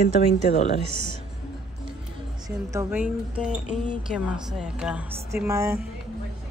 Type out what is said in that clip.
120 dólares. 120. ¿Y qué más hay acá? Steve Madden.